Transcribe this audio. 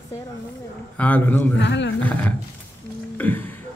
Cero números. Ah, los números.